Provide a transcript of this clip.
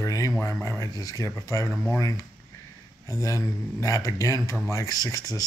Anymore. I might just get up at 5 in the morning and then nap again from like 6 to